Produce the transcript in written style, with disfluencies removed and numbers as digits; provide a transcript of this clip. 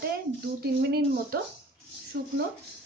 2-3 minute মতো শুকনো।